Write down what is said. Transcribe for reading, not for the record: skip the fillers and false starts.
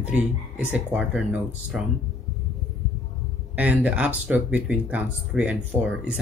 3 is a quarter note strum, and the upstroke between counts 3 and 4 is